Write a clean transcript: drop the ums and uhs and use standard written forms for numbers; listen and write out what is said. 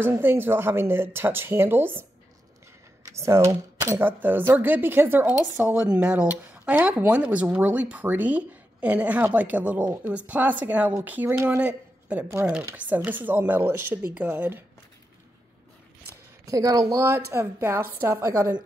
And things without having to touch handles. So I got those. They're good because they're all solid metal. I had one that was really pretty and it had like a little, it was plastic and had a little key ring on it, but it broke. So this is all metal. It should be good. Okay, I got a lot of bath stuff. I got an